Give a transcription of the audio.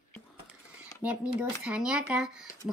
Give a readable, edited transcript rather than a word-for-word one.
मैं अपनी दोस्त हानिया का।